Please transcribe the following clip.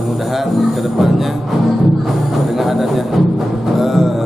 Mudah-mudahan kedepannya dengan adanya.